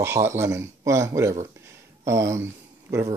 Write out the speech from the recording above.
A hot lemon. Well, whatever. Whatever.